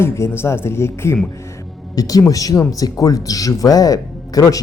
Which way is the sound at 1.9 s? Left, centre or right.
Left.